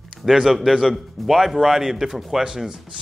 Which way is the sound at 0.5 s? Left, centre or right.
Centre.